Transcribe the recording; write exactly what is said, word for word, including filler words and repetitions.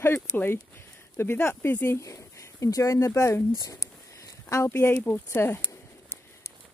Hopefully they'll be that busy enjoying their bones, I'll be able to.